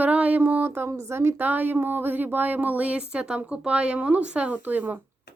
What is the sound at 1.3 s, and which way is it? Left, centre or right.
Speech, right.